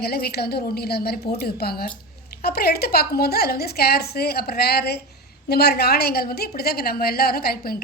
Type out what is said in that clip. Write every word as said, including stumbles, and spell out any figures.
வீட்டில் வந்து ஒரு உண்டியல் அந்த மாதிரி போட்டு விற்பாங்க. அப்புறம் எடுத்து பார்க்கும்போது அதில் வந்து ஸ்கேர்ஸு, அப்புறம் ரேரு, இந்த மாதிரி நாணயங்கள் வந்து இப்படி தான் நம்ம எல்லோரும் கலெக்ட் பண்ணிட்டு.